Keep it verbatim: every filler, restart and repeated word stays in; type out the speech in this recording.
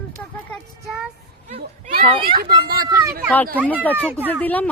Mustafa kaçacağız. Bomba atar gibi. Parkımız da çok güzel değil ama.